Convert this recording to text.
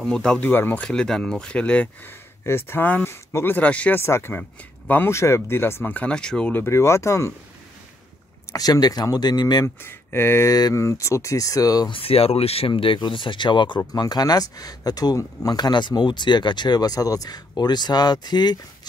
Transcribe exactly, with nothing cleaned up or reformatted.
დავდივარ მოხელედან მოხელესთან. მოკლედ რაშია საქმე? ვამუშავებ დილას მანქანას ჩვეულებრივად. შემდეგ რამოდენიმე წუთის სიარულის შემდეგ, როდესაც ჩავაქრობ მანქანას და თუ მანქანას მოუწია გაჩერება სადღაც ორი საათი.